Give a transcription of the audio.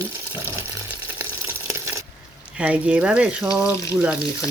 হ্যাঁ, এই যে এভাবে সবগুলো আমি এখন।